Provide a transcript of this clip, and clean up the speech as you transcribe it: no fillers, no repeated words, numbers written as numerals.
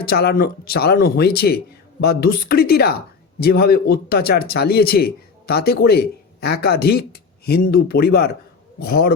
চালানো হয়েছে বা দুষ্কৃতীরা যেভাবে অত্যাচার চালিয়েছে, তাতে করে একাধিক হিন্দু পরিবার ঘর।